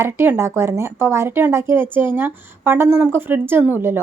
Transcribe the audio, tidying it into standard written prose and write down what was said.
വരട്ടി ഉണ്ടാക്കുമായിരുന്നേ. അപ്പോൾ വരട്ടി ഉണ്ടാക്കി വെച്ച് കഴിഞ്ഞാൽ പണ്ടൊന്നും നമുക്ക് ഫ്രിഡ്ജൊന്നും ഇല്ലല്ലോ.